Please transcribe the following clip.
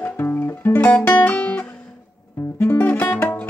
(no speech)